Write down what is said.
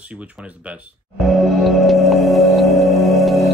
See which one is the best.